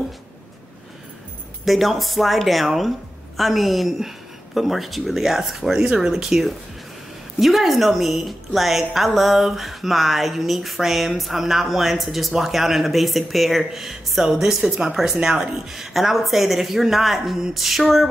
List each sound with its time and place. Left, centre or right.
1.6 s a woman's voice: centre